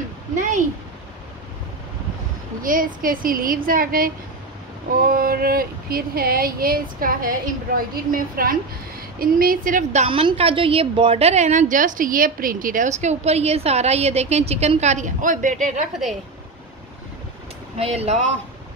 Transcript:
नहीं, ये इसके स्लीव्स आ गए। और फिर है ये इसका है एम्ब्रॉयडर्ड में फ्रंट। इनमें सिर्फ दामन का जो ये बॉर्डर है ना, जस्ट ये प्रिंटेड है, उसके ऊपर ये सारा ये देखें चिकनकारी। ओए बेटे रख दे, ये ला।